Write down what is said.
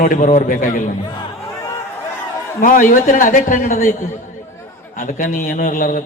ನೋಡಿ ಬರೋರು ಬೇಕಾಗಿಲ್ಲ ನಮಗೆ. ಮಾವ, ಇವತ್ತಿನ ಅದೇ ಟ್ರೆಂಡ್ ನಡೆದೈತಿ. ಅದಕ್ಕ ನೀ ಏನೂ ಇರ್ಲಾರ್ದ.